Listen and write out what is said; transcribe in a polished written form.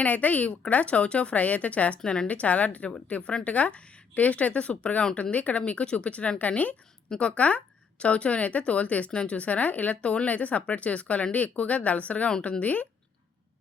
నేనైతే ఇక్కడ chow chow fry అయితే చేస్తున్నానండి. చాలా డిఫరెంట్గా టేస్ట్ అయితే సూపర్గా ఉంటుంది. ఇక్కడ మీకు చూపించడానికని ఇంకొక చౌచౌని అయితే తోలు తీస్తున్నాను చూసారా? ఇలా తోలుని అయితే సపరేట్ చేసుకోవాలండి. ఎక్కువగా దలసరిగా ఉంటుంది.